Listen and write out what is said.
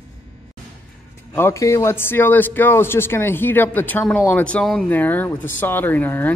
Okay, let's see how this goes. Just going to heat up the terminal on its own there with the soldering iron.